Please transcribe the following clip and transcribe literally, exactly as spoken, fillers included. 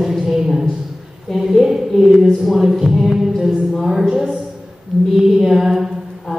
Entertainment, and it is one of Canada's largest media.